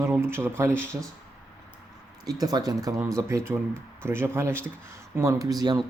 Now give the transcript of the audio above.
Oldukça da paylaşacağız. İlk defa kendi kanalımızda Play to Earn bir proje paylaştık. Umarım ki bizi yanıltmaz.